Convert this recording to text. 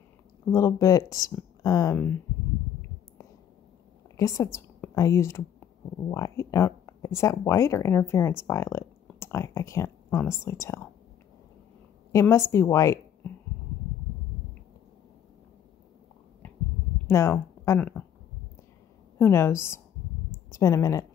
A little bit, I guess that's, I used white. Oh, is that white or interference violet? I can't honestly tell. It must be white. No, I don't know. Who knows? It's been a minute.